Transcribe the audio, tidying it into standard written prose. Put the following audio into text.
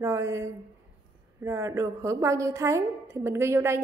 Rồi được hưởng bao nhiêu tháng thì mình ghi vô đây.